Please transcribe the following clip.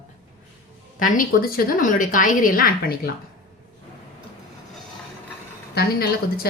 தண்ணி கொதிச்சதும் நம்மளுடைய காய்கறி எல்லாம் ஆட் பண்ணிக்கலாம். தண்ணி நல்லா கொதிச்ச.